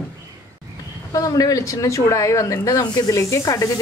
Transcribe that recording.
അപ്പോൾ നമ്മുടെ വെളിച്ചെണ്ണ ചൂടായി വന്നിട്ടുണ്ട്. നമുക്കിതിലേക്ക് കടുക്